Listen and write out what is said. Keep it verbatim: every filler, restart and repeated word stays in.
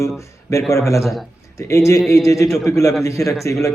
বের করে ফেলা যায়। তো এই যে এই যে যে টপিকগুলো আমি লিখে রাখছি, এগুলো।